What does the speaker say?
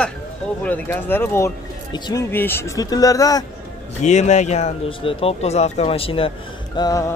Xo'p bo'ladi, gazlari bor. 2005 uslutillarda yemagan do'stlar, top-toza avtomashina.